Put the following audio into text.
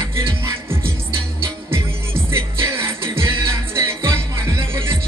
Kill man. Stick killers, the real and stay gunman, level the.